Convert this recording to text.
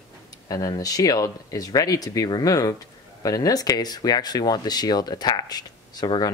And then the shield is ready to be removed, but in this case, we actually want the shield attached. So we're going